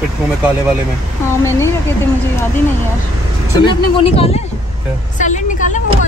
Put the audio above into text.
पिट्ठू में, काले वाले में। हाँ मैंने ही रखे थे, मुझे याद ही नहीं यार। तुमने अपने वो निकाले? क्या? सैलेड निकाले वो?